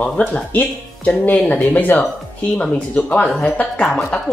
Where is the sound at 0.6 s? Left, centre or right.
Left.